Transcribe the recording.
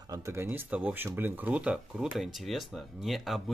антагониста. В общем, блин, круто, круто, интересно, необычно.